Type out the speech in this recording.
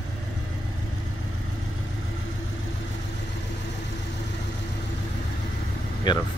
Got a